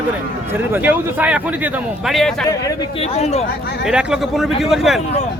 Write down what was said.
ছেড়ে দিবেন। কেউ তো চাই এখনই দিয়ে দেবো। বাড়ি আছে, এটা বিক্রি 15। এটা 1 লক্ষ 15 বিক্রি করে দিবেন। 15।